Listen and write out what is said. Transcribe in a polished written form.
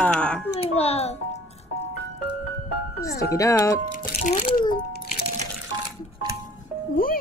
Let's check it out.